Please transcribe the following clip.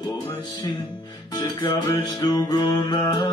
Ovaj svijet čeka već dugo na.